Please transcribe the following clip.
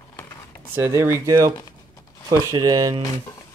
So there we go. Push it in.